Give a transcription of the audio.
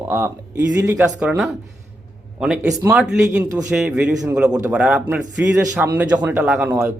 Easily কাজ করে না, অনেক স্মার্টলি কিন্তু সে ভেরিয়েশনগুলো করতে পারে। আর আপনার ফ্রিজের সামনে যখন এটা লাগানো হয়,